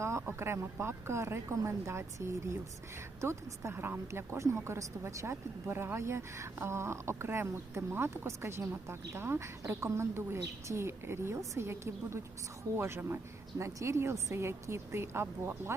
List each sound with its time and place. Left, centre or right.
0.0 s a woman's voice: right